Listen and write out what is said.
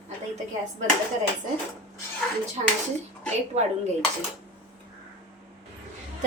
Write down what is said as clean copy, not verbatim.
आता इथं गॅस बंद करायचा आहे आणि छान अशी प्लेट वाढून घ्यायची.